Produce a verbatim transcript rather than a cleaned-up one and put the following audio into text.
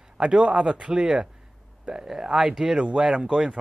I don't have a clear idea of where I'm going from.